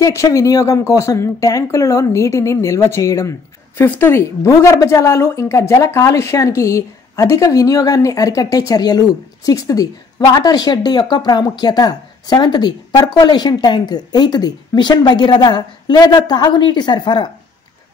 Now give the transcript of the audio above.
ప్రత్యక్ష వినియోగం కోసం ట్యాంకులలో నీటిని నిల్వ చేయడం. ఫిఫ్త్ది భూగర్భ జలాలు ఇంకా జల కాలుష్యానికి అధిక వినియోగాన్ని అరికట్టే చర్యలు. సిక్స్త్ది వాటర్ షెడ్ యొక్క ప్రాముఖ్యత. సెవెంత్ది పర్కోలేషన్ ట్యాంక్. ఎయిత్ది మిషన్ భగీరథ లేదా తాగునీటి సరఫరా.